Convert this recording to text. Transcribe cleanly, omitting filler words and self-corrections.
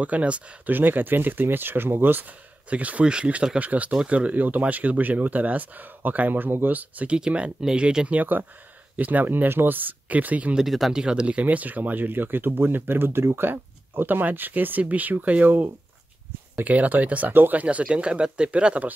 Tokio, nes tu žinai, kad vien tik tai miestiškas žmogus sakys, fui, šlykšt ar kažkas tokio ir automatiškai jis bus žemiau tavęs, o kaimo žmogus, sakykime, neįžeidžiant nieko, jis nežinos, kaip, sakykim, daryti tam tikrą dalyką miestiškam atžvilgiu, kai tu būni per viduriuką, automatiškai esi biškiuką jau. Tokia yra toji tiesa. Daug kas nesutinka, bet taip yra, ta prasme.